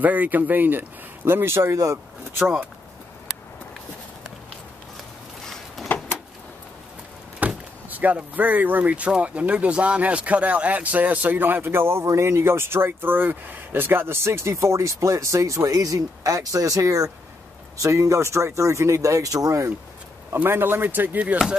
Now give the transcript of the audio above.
Very convenient. Let me show you the trunk. It's got a very roomy trunk. The new design has cutout access, so you don't have to go over and in. You go straight through. It's got the 60-40 split seats with easy access here, so you can go straight through if you need the extra room. Amanda, let me give you a second.